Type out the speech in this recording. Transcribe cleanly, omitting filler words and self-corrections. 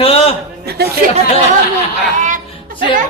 Siap.